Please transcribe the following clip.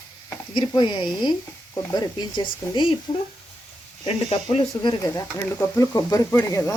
ఎగిరిపోయాయి కొబ్బరి పీల్చేసుకుంది. ఇప్పుడు 2 కప్పులు షుగర్ కదా, 2 కప్పులు కొబ్బరి పొడి కదా.